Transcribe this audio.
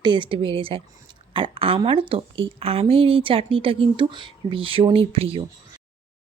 Test বেড়ে যায়। আর আমার তো এই আমের এই চাটনিটা কিন্তু ভীষণই প্রিয়।